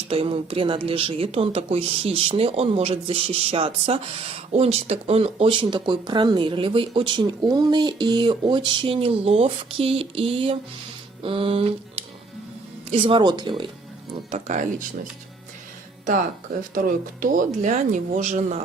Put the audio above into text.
Что ему принадлежит. Он такой хищный, он может защищаться, он очень такой пронырливый, очень умный и очень ловкий и изворотливый. Вот такая личность. Так, второй, кто для него жена?